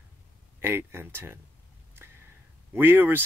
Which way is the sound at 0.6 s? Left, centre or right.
Right.